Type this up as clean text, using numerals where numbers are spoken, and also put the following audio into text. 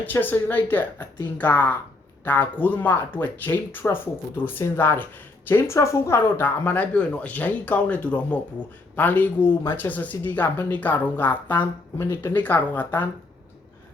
Manchester United အသင်းကဒါဂိုးသမားအတွက် James Trafford ကိုသူတို့စဉ်းစားတယ်။ James Trafford ကတော့ဒါအမှန်တိုင်းပြောရင်တော့အရမ်းကြီးကောင်းတဲ့သူတော့မဟုတ်ဘူး။ဘန်လီကို Manchester City ကမနှစ်ကတော့ကတန်းမနှစ်တနှစ်ကတော့ကတန်း